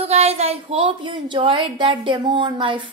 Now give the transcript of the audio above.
So guys, I hope you enjoyed that demo on my